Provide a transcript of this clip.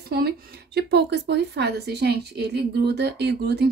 Perfume de poucas borrifadas. E, gente, ele gruda e gruda em